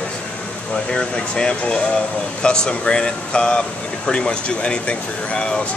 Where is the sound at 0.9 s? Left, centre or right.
Centre.